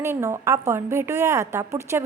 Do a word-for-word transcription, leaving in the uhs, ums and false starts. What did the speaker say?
आपण भेटूया आता पुढच्या.